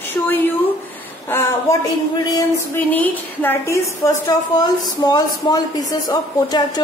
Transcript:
Show you what ingredients we need. That is, first of all, small small pieces of potato.